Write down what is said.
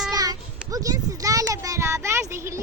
Bugün sizlerle beraber zehirli